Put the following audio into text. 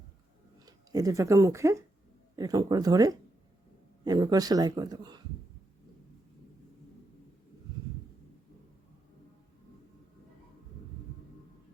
এই দুটোকে মুখে এরকম করে ধরে এমনি করে সেলাই করে দেবো।